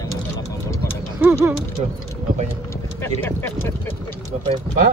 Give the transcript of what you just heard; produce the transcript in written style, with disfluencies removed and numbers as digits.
Tuh, bapaknya. Kiri. Bapaknya. Pak.